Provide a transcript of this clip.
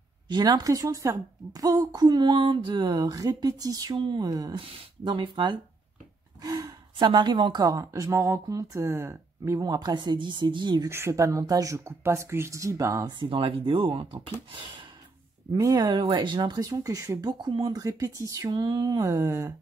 J'ai l'impression de faire beaucoup moins de répétitions dans mes phrases. Ça m'arrive encore, hein. Je m'en rends compte. Mais bon, après, c'est dit, c'est dit. Et vu que je fais pas de montage, je coupe pas ce que je dis. Ben, c'est dans la vidéo, hein, tant pis. Mais ouais, j'ai l'impression que je fais beaucoup moins de répétitions.